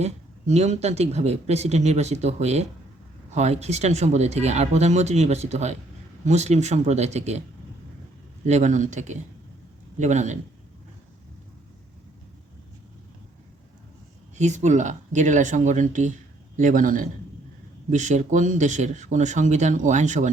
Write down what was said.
নিয়মতান্ত্রিকভাবে president নির্বাচিত হয় খ্রিস্টান সম্প্রদায় থেকে, আর প্রধানমন্ত্রী নির্বাচিত হয় মুসলিম সম্প্রদায় থেকে, লেবানন থেকে, লেবাননের। হিজবুল্লাহ গেরিলা সংগঠনটি লেবাননের। বিশ্বের কোন দেশের কোনো সংবিধান ও আইনসভা?